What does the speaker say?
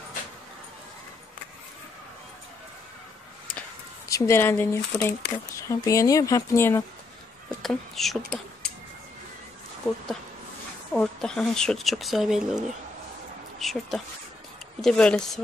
Şimdi Eren deniyor. Bu renkte var. Ha, bu yanıyor mu? Ha, bunu yanan. Bakın şurada. Burada. Orada. Ha, şurada çok güzel belli oluyor. Şurada. Bir de böylesi var.